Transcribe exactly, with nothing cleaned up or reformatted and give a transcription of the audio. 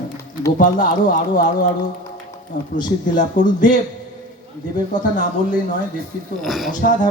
গোপালদা আরও আরও আরও আরও প্রসিদ্ধি লাভ করুন। দেব, দেবের কথা না বললেই নয়, দেব কিন্তু অসাধারণ।